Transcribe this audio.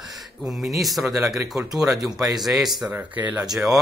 Un ministro dell'agricoltura di un paese estero, che è la Georgia.